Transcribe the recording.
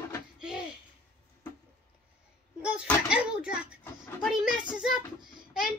He goes for elbow drop, but he messes up and